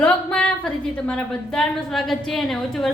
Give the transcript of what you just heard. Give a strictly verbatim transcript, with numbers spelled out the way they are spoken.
બ્લોગમાં ફરીથી તમારા બધાનું સ્વાગત છે અને ઓછું.